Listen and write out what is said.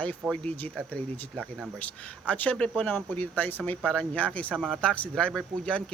Ay 4-digit at 3-digit lucky numbers. At syempre po naman po dito tayo sa may Paranaque, sa mga taxi driver po dyan.